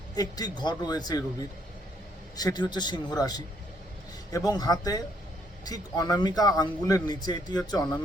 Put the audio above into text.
একটি ঘর রয়েছে রবির, সেটি হচ্ছে সিংহ রাশি, এবং হাতে ঠিক অনামিকা আঙ্গুলের নিচে, এটি হচ্ছে।